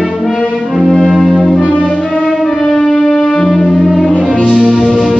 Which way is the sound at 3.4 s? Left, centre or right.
Centre.